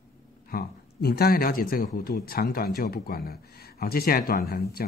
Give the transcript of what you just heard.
好，你大概了解这个弧度，长短就不管了。好，接下来短横这样。